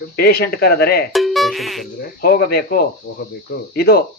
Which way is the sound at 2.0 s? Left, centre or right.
Left.